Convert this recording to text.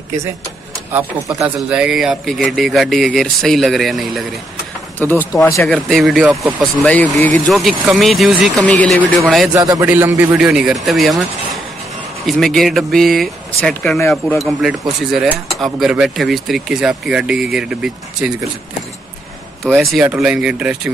तरीके से आपको पता चल जाएगा कि आपकी गाड़ी के गियर सही लग रहे हैं नहीं लग रहे। तो दोस्तों आशा करते हैं वीडियो आपको पसंद आई होगी। कि जो कि कमी थी उसी कमी के लिए वीडियो बनाई, ज़्यादा बड़ी लंबी वीडियो नहीं करते भी हम। इसमें गियर डब्बी सेट करने का पूरा कंप्लीट प्रोसीजर है, आप घर बैठे भी इस तरीके से आपकी गाड़ी की गियर डब्बी चेंज कर सकते हैं। तो ऐसी ऑटो लाइन के इंटरेस्टिंग।